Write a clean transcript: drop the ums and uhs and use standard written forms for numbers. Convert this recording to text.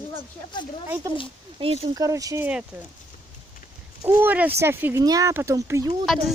Они там, короче, это, курят, вся фигня, потом пьют. А.